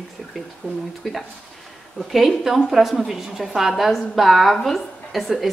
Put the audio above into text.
Tem que ser feito com muito cuidado. Ok? Então, no próximo vídeo a gente vai falar das bavas.